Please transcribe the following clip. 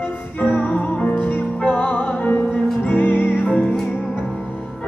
If you keep on believing.